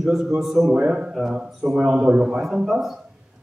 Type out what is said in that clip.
Just go somewhere under your Python path.